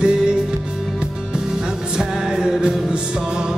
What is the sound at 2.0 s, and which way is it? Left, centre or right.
Music, centre.